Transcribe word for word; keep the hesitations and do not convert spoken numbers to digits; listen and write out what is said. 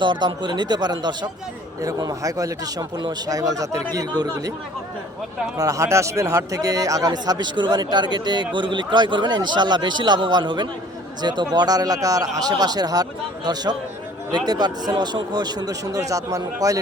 দরদাম করে নিতে পারেন দর্শক। এরকম হাই কোয়ালিটির সম্পূর্ণ সাহিওয়াল জাতের গির গরুগুলি আপনারা হাটে আসবেন, হাট থেকে আগামী ছাব্বিশ কুরবানির টার্গেটে গরুগুলি ক্রয় করবেন, ইনশাল্লাহ বেশি লাভবান হবেন। যেহেতু বর্ডার এলাকার আশেপাশের হাট দর্শক, দেখতে পাচ্ছেন অসংখ্য সুন্দর সুন্দর জাতমান কোয়ালিটি।